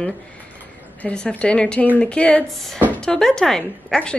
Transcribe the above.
I just have to entertain the kids till bedtime. Actually,